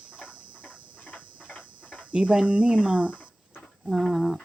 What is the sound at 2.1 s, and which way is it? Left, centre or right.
Speech, centre.